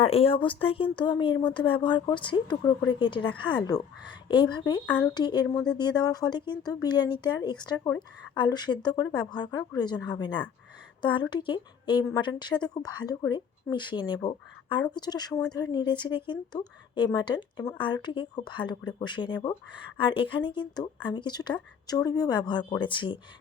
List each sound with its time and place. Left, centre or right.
0.0 s speech: left